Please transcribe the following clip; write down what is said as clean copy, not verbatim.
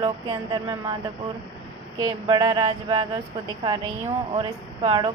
Blog के अंदर मैं माधोपुर के बड़ा राजबाग है उसको दिखा रही हूँ और इस पहाड़ों।